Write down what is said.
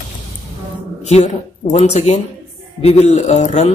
Here once again we will run.